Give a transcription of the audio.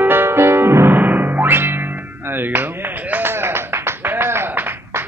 There you go. Yeah. Yeah.